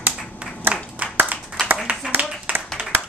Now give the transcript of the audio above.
Thank you so much.